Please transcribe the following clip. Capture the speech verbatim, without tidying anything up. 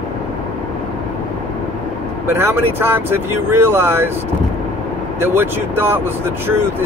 But how many times have you realized that what you thought was the truth